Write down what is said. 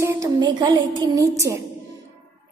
છે? તો મેઘાલયથી નીચે.